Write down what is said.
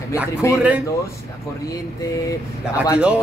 La Current, 2, la Corriente, la Batidora.